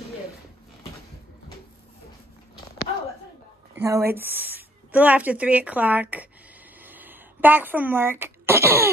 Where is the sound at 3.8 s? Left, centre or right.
Centre.